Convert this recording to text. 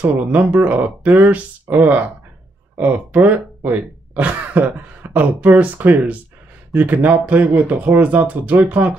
Total number of first clears. You can now play with the horizontal Joy-Con.